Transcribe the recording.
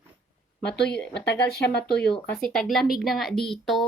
Matuyo, matagal siya matuyo kasi taglamig na nga dito.